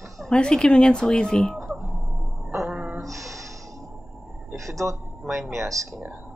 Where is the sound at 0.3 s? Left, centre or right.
Centre.